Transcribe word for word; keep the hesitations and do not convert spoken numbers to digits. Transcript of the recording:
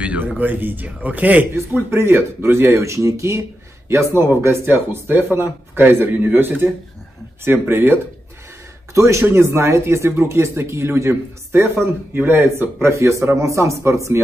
Видео. Другое видео. Окей. Физкульт, привет, друзья и ученики. Я снова в гостях у Стефана в Keiser University. Всем привет. Кто еще не знает, если вдруг есть такие люди, Стефан является профессором, он сам спортсмен.